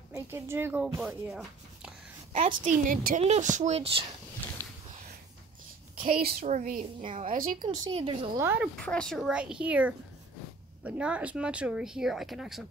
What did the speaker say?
Make it jiggle, but yeah. That's the Nintendo Switch case review. Now, as you can see, there's a lot of pressure right here, but not as much over here. I can actually